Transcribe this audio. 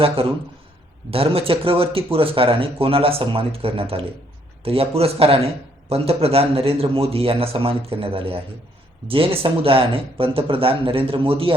करून धर्मचक्रवर्ती पुरस्काराने कोणाला सन्मानित करण्यात आले? तर या पुरस्काराने पंतप्रधान नरेंद्र मोदी यांना सन्मानित करण्यात आले आहे. जैन समुदायाने पंतप्रधान नरेंद्र मोदी.